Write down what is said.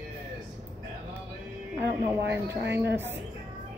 I don't know why I'm trying this.